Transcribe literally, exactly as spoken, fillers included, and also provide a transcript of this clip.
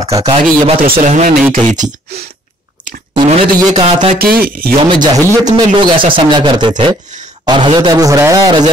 का। कहा कि ये बात रसूल ने नहीं कही थी, उन्होंने तो ये कहा था कि यौम जाहिलियत में लोग ऐसा समझा करते थे। और हज़रत अबू हुरैरा रज़ी।